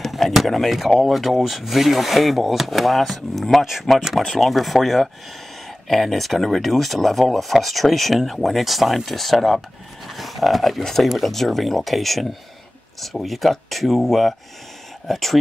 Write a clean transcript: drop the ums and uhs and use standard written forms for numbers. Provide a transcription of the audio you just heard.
And you're going to make all of those video cables last much, much, much longer for you. And it's going to reduce the level of frustration when it's time to set up at your favorite observing location. So you got two